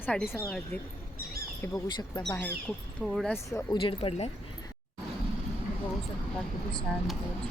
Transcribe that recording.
6:30 वाजले. हे बघू शकता, बाहेर खूप थोडासा उजेड पडलाय. हे बघू शकता किती शांत.